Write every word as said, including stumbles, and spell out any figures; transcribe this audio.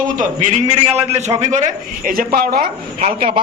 কবুতর বিডিং মিডিং আলাদা দিলে সবই করে। এই যে পাউডার হালকা।